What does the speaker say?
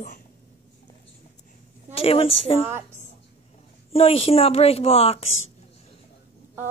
Okay, Winston. Blocks. No, you cannot break blocks.